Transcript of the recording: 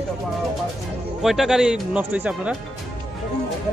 কয়টা গাড়ি নষ্ট হয়েছে আপনারা?